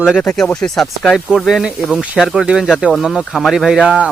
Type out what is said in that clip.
লেগে থাকে অবশ্যই সাবস্ক্রাইব করবেন এবং শেয়ার করে দিবেন, যাতে অন্যান্য খামারি ভাইরা।